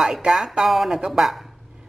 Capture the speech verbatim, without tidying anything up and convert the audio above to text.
Loại cá to nè các bạn.